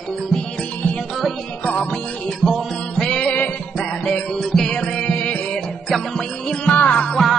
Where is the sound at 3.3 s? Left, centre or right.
Left.